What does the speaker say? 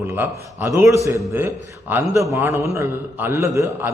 கொள்ளலாம். அதோடு சேர்ந்து அந்த மாணவன் அல்லது